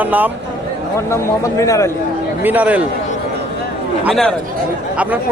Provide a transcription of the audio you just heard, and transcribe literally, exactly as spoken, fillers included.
নাম? আমার নাম মোহাম্মদ মিনার আলী। মিনারেল। মিনার। আপনার।